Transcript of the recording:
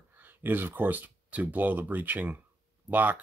is, of course, to blow the breeching lock.